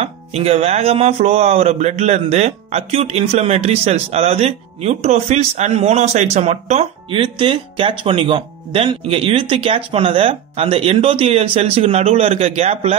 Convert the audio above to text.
இங்க வேகமா ஃப்ளோ ஆகிற பிளட்ல இருந்து acute inflammatory cells, அதாவது நியூட்ரோஃபில்ஸ் அண்ட் மோனோசைட்ஸை மட்டும் இழுத்து கேட்ச் பண்ணிக்கும். தென் இங்க இழுத்து கேட்ச் பண்ணதை அந்த எண்டோதீலியல் செல்ஸுக்கு நடுவுல இருக்க கேப்ல